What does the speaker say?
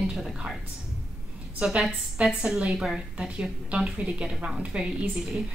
Into the cards. So that's a labor that you don't really get around very easily.